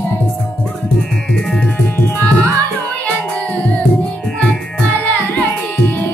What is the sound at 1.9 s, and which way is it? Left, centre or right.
Music, left.